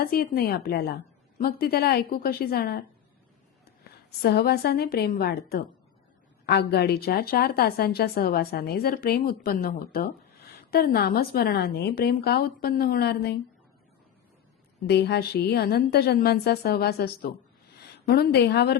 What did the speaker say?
येत नाही आपल्याला, मग ती त्याला ऐकू कशी जाणार? सहवासाने प्रेम वाढतं. आगगाडीच्या 4 तासांच्या सहवासाने जर प्रेम उत्पन्न होतं तर नामस्मरणाने प्रेम का उत्पन्न होणार नाही? देहाशी अनंत जन्मांचा सहवास असतो, म्हणून देहावर.